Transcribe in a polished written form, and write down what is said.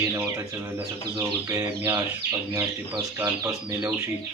نه ورته چې 10,000 روپۍ میاشت 6 میاشتې پس، کال پس میلو شي.